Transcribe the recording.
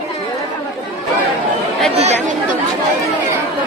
দিদা কি করছে?